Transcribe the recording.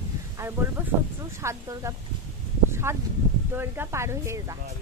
আর বলবো শত্রু সাত দরগা পার হয়ে যা।